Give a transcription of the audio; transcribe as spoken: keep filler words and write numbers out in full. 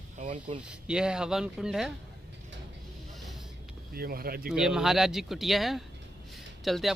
हवन कुंड। ये है हवन कुंड है। ये महाराज जी ये महाराज जी कुटिया है। चलते।